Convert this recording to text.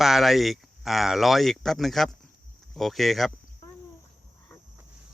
ปลาอะไรอีก รออีกแป๊บหนึ่งครับ โอเคครับ